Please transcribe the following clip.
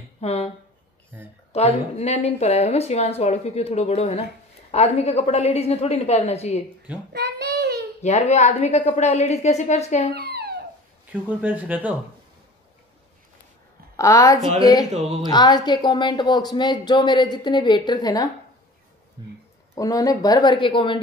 हाँ। तो आज नैनी पर आया है मैं शिवांश वालों, क्योंकि थोड़ा बड़ो है ना। आदमी का कपड़ा लेडीज ने थोड़ी नहीं पहनना चाहिए। क्यों? यार, वे आदमी का कपड़ा लेडीज कैसे पहन सके है? क्यों, कोई पहन सके तो? आज के कमेंट बॉक्स में जो मेरे जितने भी हेटर थे ना, उन्होंने भर भर के कमेंट।